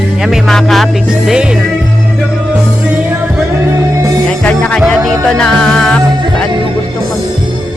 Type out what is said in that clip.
Yan, may mga cottage din. Yan, kanya-kanya dito na kung saan mo gustong mag.